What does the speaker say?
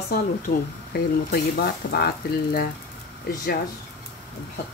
بصل وثوم، هي المطيبات تبعات الدجاج. بحط.